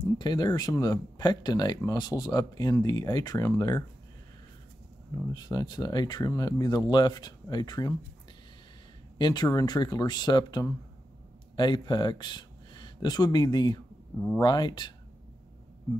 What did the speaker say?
Okay, there are some of the pectinate muscles up in the atrium there. Notice that's the atrium. That'd be the left atrium. Interventricular septum, apex. This would be the right